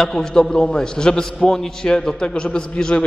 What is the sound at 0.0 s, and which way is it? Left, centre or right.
A man's voice, centre.